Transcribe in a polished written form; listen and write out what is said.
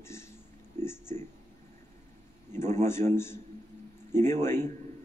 Informaciones y veo ahí.